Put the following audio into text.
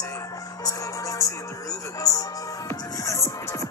It's called Roxy and the Rubens.